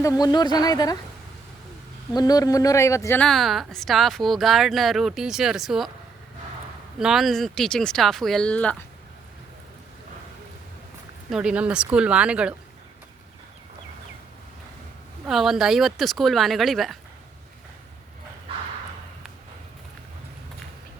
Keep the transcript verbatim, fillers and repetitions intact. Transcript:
ಒಂದು ಮುನ್ನೂರು ಜನ ಇದ್ದಾರಾ? ಮುನ್ನೂರು ಮುನ್ನೂರೈವತ್ತು ಜನ staff, gardener, teachers, non teaching staff ಎಲ್ಲ. ನೋಡಿ ನಮ್ಮ ಸ್ಕೂಲ್ ವ್ಯಾನ್ಗಳು, ಒಂದು ಐವತ್ತು ಸ್ಕೂಲ್ ವ್ಯಾನ್ಗಳಿವೆ.